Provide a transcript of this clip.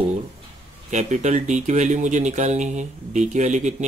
Capital D की value मुझे निकालनी है। डी की वैल्यू कितनी?